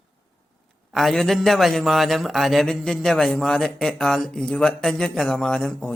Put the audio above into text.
അരുണിന്റെ വരുമാനം അരവിന്ദിന്റെ വരുമാനത്തേക്കാൾ 25%